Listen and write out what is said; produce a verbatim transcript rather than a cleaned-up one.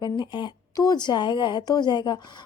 না, এত জায়গা, এত জায়গা।